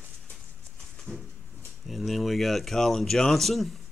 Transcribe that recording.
And then we got Colin Johnson.